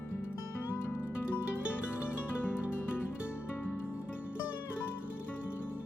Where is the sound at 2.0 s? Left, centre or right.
Left.